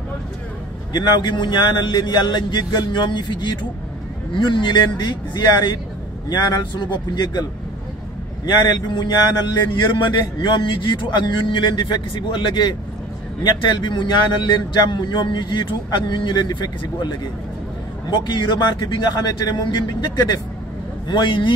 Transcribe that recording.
Ginnaaw gi mu ñaanal leen Yàlla njéggal ñoom ñi fi jiitu, ñun ñi leen di ziyaare it ñaanal sunu bopp njéggal. Ñaareel bi mu ñaanal leen yërmande ñoom ñi jiitu ak ñun ñi leen di fekk si bu ëllëgee. Ñetteel bi mu ñaanal leen jàmm ñoom ñi jiitu ak ñun ñi leen di fekk si bu ëllëgee. Mbokk yi, remarque bi nga xamante ne moom ngeen di njëkk a def mooy ñi.